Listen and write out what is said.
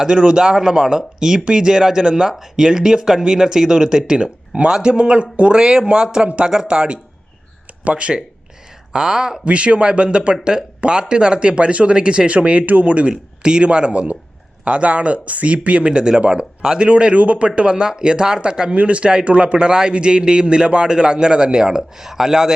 അതിനൊരു ഉദാഹരണമാണ് EP Jayarajan എന്ന LDF convener ചെയ്ത ഒരു തെറ്റിന് മാധ്യമങ്ങൾ കുറേ മാത്രം തകർത്താടി. പക്ഷേ ആ വിഷയവുമായി ബന്ധപ്പെട്ട് പാർട്ടി നടത്തിയ പരിശോധനയ്ക്ക് ശേഷം ഏറ്റവും ഒടുവിൽ തീരുമാനം വന്നു. അതാണ് CPM-ന്റെ നിലപാട്. അതിലൂടെ രൂപപ്പെട്ടു വന്ന യഥാർത്ഥ കമ്മ്യൂണിസ്റ്റായിട്ടുള്ള പിണറായി വിജയന്റെയും നിലപാടുകൾ അങ്ങനെ തന്നെയാണ്. അല്ലാതെ.